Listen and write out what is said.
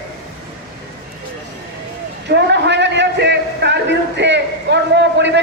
যৌন হয়রানি আছে তার বিরুদ্ধে কর্ম পরিবেশ।